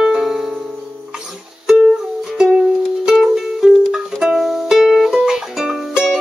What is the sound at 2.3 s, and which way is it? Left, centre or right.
Music, centre.